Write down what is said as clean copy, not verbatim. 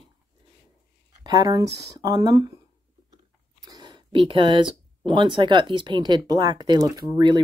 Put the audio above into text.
patterns on them, because once I got these painted black, they looked really,